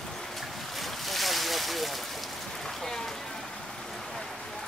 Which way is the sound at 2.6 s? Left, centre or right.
Centre.